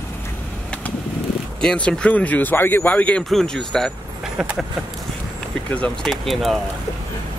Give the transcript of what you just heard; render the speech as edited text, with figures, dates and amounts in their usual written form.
Getting some prune juice. Why we getting prune juice, Dad? Because I'm taking.